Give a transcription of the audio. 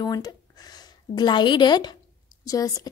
Don't glide it, just